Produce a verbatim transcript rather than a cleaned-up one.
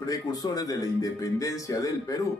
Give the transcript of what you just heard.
Precursores de la independencia del Perú.